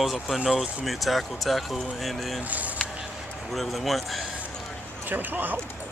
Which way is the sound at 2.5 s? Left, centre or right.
Right.